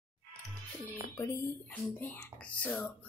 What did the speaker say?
Hello everybody, I'm back. So.